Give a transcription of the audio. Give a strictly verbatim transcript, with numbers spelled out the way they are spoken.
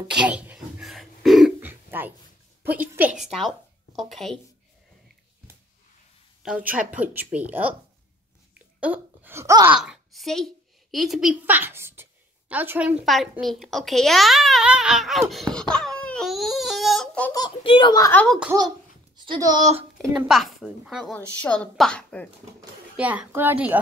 Okay. Right. Put your fist out. Okay. Now try punch me up. Oh. Ah! See? You need to be fast. Now try and fight me. Okay. Ah! Do you know what? I will close the door in the bathroom. I don't want to show the bathroom. Yeah, good idea.